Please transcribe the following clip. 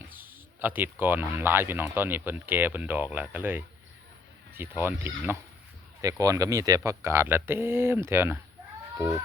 อาทิตย์ก่อนหันหลายพี่น้องตอนนี้เพิ่นแก่เพิ่นดอกแล้วก็เลย สิถอนถิ่มเนาะ แต่ก่อนก็มีแต่ผักกาดแหละเต็มแถวน่ะ ปลูก